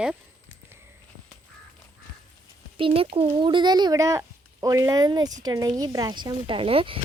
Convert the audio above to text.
പിന്നെ കൂടുതൽ ഇവിടെ ഉള്ളതെന്ന് വെച്ചിട്ടുണ്ടെങ്കിൽ ബ്രാശാമുട്ടാണ്.